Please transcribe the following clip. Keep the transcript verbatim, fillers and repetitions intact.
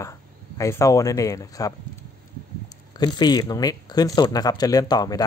ISO นั่นเองนะครับ ขึ้นฟีดตรงนี้ขึ้นสุดนะครับ จะเลื่อนต่อไม่ได้